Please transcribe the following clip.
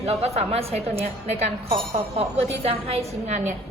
เราก็สามารถใช้ตัวเนี้ยในการเคาะเคาะเคาะเพื่อที่จะให้ชิ้นงานเนี่ย